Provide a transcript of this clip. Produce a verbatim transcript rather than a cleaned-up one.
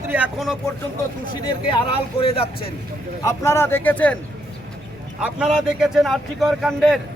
এখনো পর্যন্ত দোষীদেরকে আড়াল করে যাচ্ছেন। আপনারা দেখেছেন আপনারা দেখেছেন আরজিকর কাণ্ডের।